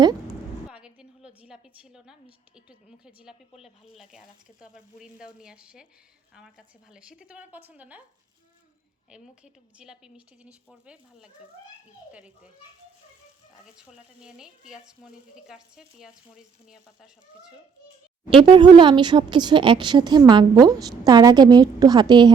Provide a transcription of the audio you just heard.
আগের দিন হলো জিলাপি ছিল না, মিষ্টি একটু মুখে জিলাপি পড়লে ভালো লাগে। আর আজকে তো আবার বুরিন্দাও নিয়ে আসছে, আমার কাছে ভালো। শীতে তোমার পছন্দ না? এই মুখে একটু জিলাপি মিষ্টি জিনিস পড়বে, ভালো লাগবে ইফতারিতে। আগে ছোলাটা নিয়ে নেই, পেঁয়াজ মরিচ দিদি কাটছে, পেঁয়াজ মরিচ ধনিয়া পাতা সবকিছু। এবার হলো আমি সব কিছু একসাথে মাখবো। তার আগে আমি একটু হাতে